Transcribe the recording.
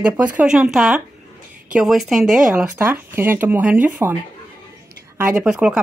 Depois que eu jantar, que eu vou estender elas, tá? Porque, gente, tô morrendo de fome. Aí depois colocar